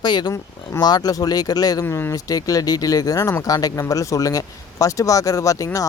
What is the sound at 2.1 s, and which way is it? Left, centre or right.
Speech, left.